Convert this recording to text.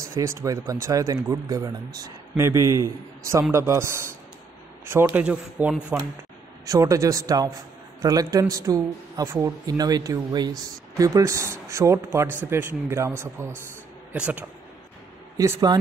Faced by the Panchayat in good governance may be summed up as shortage of own fund, shortage of staff, reluctance to afford innovative ways, people's short participation in Gramasabhas, etc. It is planned.